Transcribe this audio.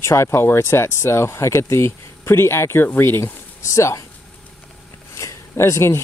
Tripod where it's at, so I get the pretty accurate reading. So, as you can